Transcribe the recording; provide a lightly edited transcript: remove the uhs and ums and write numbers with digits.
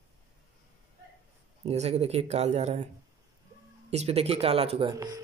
जैसे कि देखिए कॉल जा रहा है, इस पे देखिए कॉल आ चुका है।